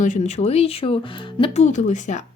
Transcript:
На чоловічу, не плуталися.